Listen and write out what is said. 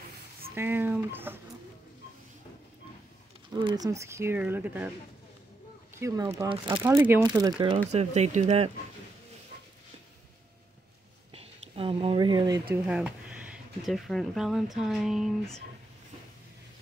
Stamps. Oh, this one's cuter. Look at that. Cute mailbox. I'll probably get one for the girls if they do that. Over here they do have different Valentines.